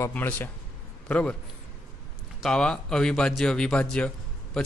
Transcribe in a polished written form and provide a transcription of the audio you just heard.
મળશે, બરાબર? તો આવા અવિભાજ્ય, વિભાજ્ય. પછી.